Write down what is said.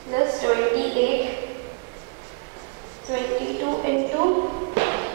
Plus 28, 22 into.